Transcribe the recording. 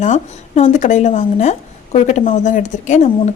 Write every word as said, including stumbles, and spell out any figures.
நான் வந்து கடையில் வாங்கினேன் கொழுக்கட்டை மாவு தாங்க எடுத்திருக்கேன். நான் மூணு.